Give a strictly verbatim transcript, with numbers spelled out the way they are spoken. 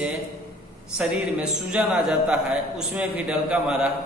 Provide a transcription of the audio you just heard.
शरीर में सूजन आ जाता है, उसमें भी डलकामारा।